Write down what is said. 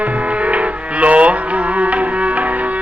লহ।